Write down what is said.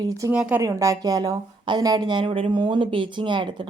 പീച്ചിങ്ങ കറി ഉണ്ടാക്കിയാലോ? അതിനായിട്ട് ഞാനിവിടെ ഒരു 3 പീച്ചിങ്ങ എടുത്തിട്ടുണ്ട്.